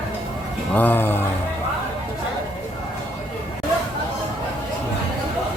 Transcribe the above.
아.